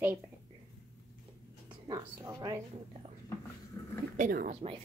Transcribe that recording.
Favorite. It's not Star Rising though. It was my